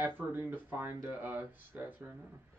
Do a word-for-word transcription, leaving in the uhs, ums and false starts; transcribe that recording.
Efforting to find the uh, stats right now.